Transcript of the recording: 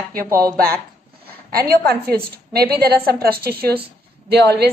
Your power back. And you're confused. Maybe there are some trust issues. They always.